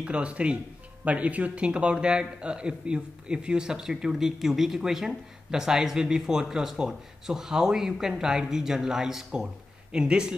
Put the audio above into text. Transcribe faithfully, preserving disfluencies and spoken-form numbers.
Cross three. But if you think about that, uh, if you if you substitute the cubic equation, the size will be four cross four. So how you can write the generalized code? In this